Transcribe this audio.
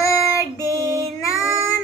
Birthday.